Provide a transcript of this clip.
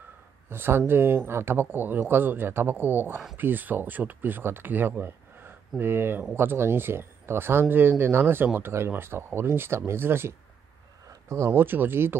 3000円、あ、タバコ、おかず、じゃあタバコピースとショートピース買って900円。で、おかずが2000円。だから3000円で7000円持って帰りました。俺にしては珍しい。だからぼちぼちいいと。